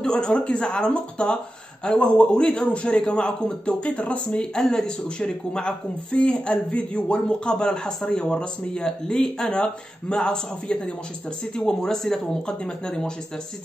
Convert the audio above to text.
أن أركز على نقطة، وهو أريد أن أشارك معكم التوقيت الرسمي الذي سأشارك معكم فيه الفيديو والمقابلة الحصرية والرسمية لي أنا مع صحفية نادي مانشستر سيتي ومراسلة ومقدمة نادي مانشستر سيتي.